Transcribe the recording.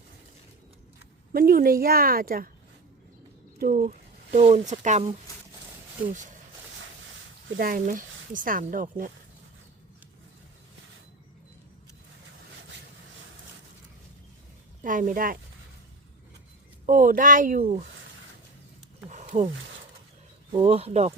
มันอยู่ในหญ้าจ้ะ ดูโดนสกรรม ดู จะได้ไหมมีสามดอกเนี่ย ได้ไม่ได้ โอ้ ได้อยู่ โอ้โห โอ้ดอก